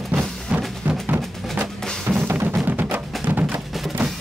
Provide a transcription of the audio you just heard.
(no speech)